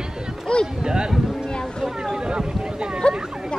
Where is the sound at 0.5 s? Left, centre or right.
Centre.